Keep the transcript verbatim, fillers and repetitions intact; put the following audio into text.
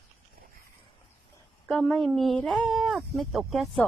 ก็ไม่มีแล้วไม่ตกแค่สอง